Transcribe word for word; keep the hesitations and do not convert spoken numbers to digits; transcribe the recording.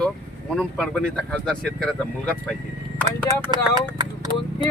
म्हणून परभणीचा खासदार शेतकऱ्याचा मुलगाच पाहिजे. पंजाबराव कोणते?